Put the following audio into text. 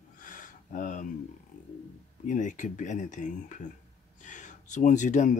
You know, it could be anything. So once you've done